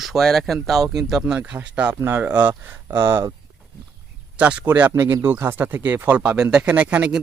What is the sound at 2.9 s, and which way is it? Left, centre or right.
Speech, right.